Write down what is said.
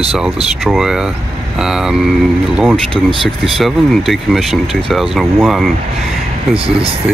Missile destroyer, launched in 67 and decommissioned in 2001. This is the